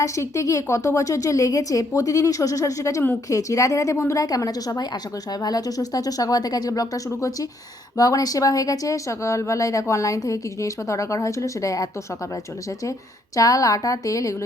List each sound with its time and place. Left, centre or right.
0.0 s speech: left
13.3 s speech: left